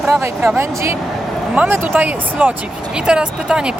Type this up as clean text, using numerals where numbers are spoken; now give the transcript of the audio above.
Prawej krawędzi mamy tutaj slocik. I teraz pytanie,